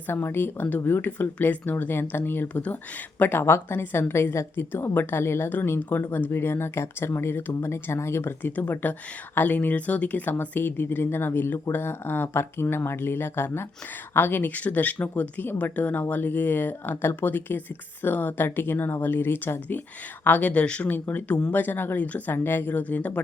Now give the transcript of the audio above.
ಮಾಡಿ ಒಂದು beautiful place ನೋಡಿದೆ ಅಂತಲೇ ಹೇಳ್ಬೋದು. ಬಟ್ ಅವಾಗ ತಾನೇ ಸನ್ರೈಸ್ ಆಗ್ತಿತ್ತು. ಬಟ್ ಅಲ್ಲೆಲ್ಲಾದರೂ ನಿಂತ್ಕೊಂಡು ಒಂದು ವೀಡಿಯೋನ ಕ್ಯಾಪ್ಚರ್ ಮಾಡಿದರೆ ತುಂಬಾ ಚೆನ್ನಾಗಿ ಬರ್ತಿತ್ತು. ಬಟ್ ಅಲ್ಲಿ ನಿಲ್ಲಿಸೋದಕ್ಕೆ ಸಮಸ್ಯೆ ಇದ್ದಿದ್ದರಿಂದ ನಾವೆಲ್ಲೂ ಕೂಡ ಪಾರ್ಕಿಂಗ್ನ ಮಾಡಲಿಲ್ಲ ಕಾರಣ. ಹಾಗೆ ನೆಕ್ಸ್ಟು ದರ್ಶನಕ್ಕೆ ಹೋದ್ವಿ. ಬಟ್ ನಾವು ಅಲ್ಲಿಗೆ ತಲುಪೋದಕ್ಕೆ 6:30ಗೇನೋ ನಾವು ಅಲ್ಲಿ ರೀಚ್ ಆದ್ವಿ. ಹಾಗೆ ದರ್ಶನಕ್ಕೆ ನಿಂತ್ಕೊಂಡು ತುಂಬ ಜನಗಳಿದ್ದರು, ಸಂಡೇ ಆಗಿರೋದ್ರಿಂದ. ಬಟ್.